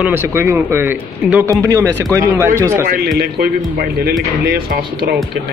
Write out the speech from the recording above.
दोनों में से कोई भी, इन दो कंपनियों में से कोई भी मोबाइल चूज़ कर सकते। ले लें, कोई भी मोबाइल ले लें, लेकिन ले साफ़ सुथरा होकर।